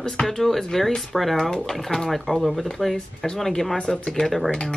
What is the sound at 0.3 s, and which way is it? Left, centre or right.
Speech, centre.